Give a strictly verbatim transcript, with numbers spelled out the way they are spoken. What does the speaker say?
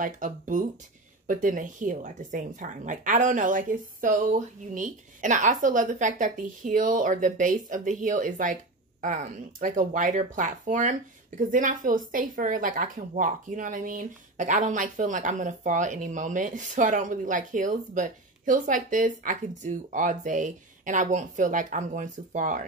Like a boot, but then a heel at the same time. Like, I don't know, like it's so unique. And I also love the fact that the heel or the base of the heel is like, um, like a wider platform, because then I feel safer, like I can walk, you know what I mean? Like I don't like feeling like I'm gonna fall at any moment. So I don't really like heels, but heels like this I could do all day and I won't feel like I'm going to fall.